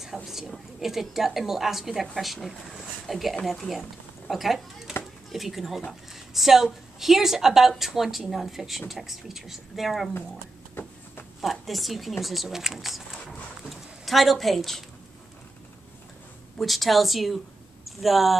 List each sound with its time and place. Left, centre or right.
0.0 s speech: centre
10.7 s a sound: left
11.4 s speech: centre
16.5 s speech: centre